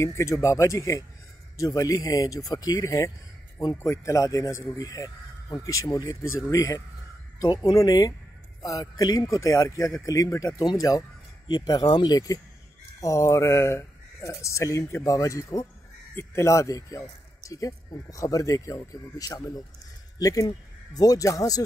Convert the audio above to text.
के जो बाबा जी हैं, जो वली हैं, जो फ़कीर हैं, उनको इत्तला देना ज़रूरी है, उनकी शमूलियत भी ज़रूरी है। तो उन्होंने कलीम को तैयार किया कि कलीम बेटा तुम जाओ ये पैगाम लेके और सलीम के बाबा जी को इत्तला दे के आओ, ठीक है, उनको ख़बर दे के आओ कि वो भी शामिल हो। लेकिन वो जहाँ से।